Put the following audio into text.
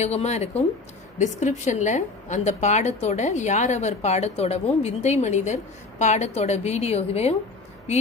உபயோகமாக இருக்கும். டிஸ்கிரிப்ஷனில் அந்த பாடத்தோட யார் அவர் பாடத்தோடவும் விந்தை மனிதர் பாடத்தோட வீடியோவையும்.